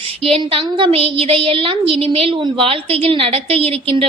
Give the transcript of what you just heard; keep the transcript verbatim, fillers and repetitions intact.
என் தங்கமே, இதையெல்லாம் இனிமேல் உன் வாழ்க்கையில் நடக்க இருக்கின்ற.